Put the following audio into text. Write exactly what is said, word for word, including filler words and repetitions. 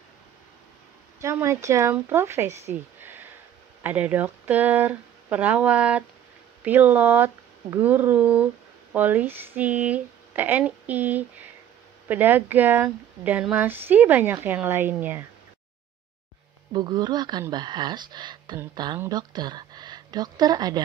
Macam-macam profesi. Ada dokter, perawat, pilot, guru, polisi, T N I, pedagang, dan masih banyak yang lainnya. Bu Guru akan bahas tentang dokter. Dokter adalah